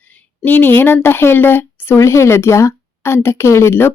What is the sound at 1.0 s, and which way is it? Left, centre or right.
Speech, left.